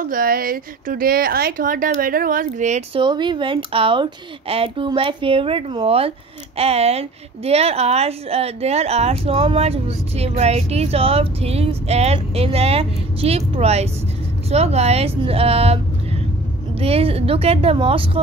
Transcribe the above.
Guys, today I thought the weather was great, so we went out and to my favorite mall, and there are so much varieties of things and in a cheap price. So guys, this look at the mosque.